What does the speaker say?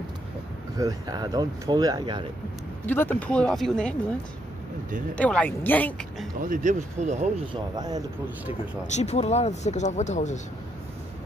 Really? I don't pull it. I got it. You let them pull it off you in the ambulance. I did it. They were like, yank. All they did was pull the hoses off. I had to pull the stickers off. She pulled a lot of the stickers off with the hoses.